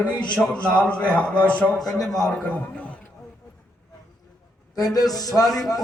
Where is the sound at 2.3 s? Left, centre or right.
Centre.